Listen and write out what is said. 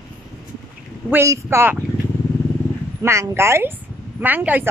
We've got mangoes. Mangoes